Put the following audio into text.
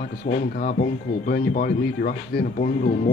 Like a swollen carbuncle, burn your body, leave your ashes in a bundle.